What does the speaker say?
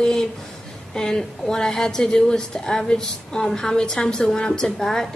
Game, and what I had to do was to average how many times they went up to bat.